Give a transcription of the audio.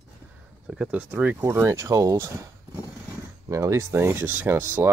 So cut those 3/4 inch holes. Now these things just kind of slide.